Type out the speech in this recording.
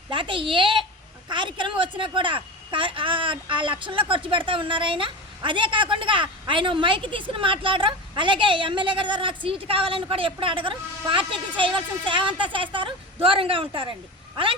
లేకపోతే ఏ కార్యక్రమం వచ్చినా కూడా ఆ లక్షల్లో ఖర్చు పెడతా ఉన్నారు ఆయన. అదే కాకుండా ఆయన మైక్ తీసుకుని మాట్లాడరు. అలాగే ఎమ్మెల్యే గారి ద్వారా నాకు సీటు కావాలని కూడా ఎప్పుడు అడగరు. పార్టీకి చేయవలసిన సేవ అంతా చేస్తారు, దూరంగా ఉంటారండి. అలాంటి.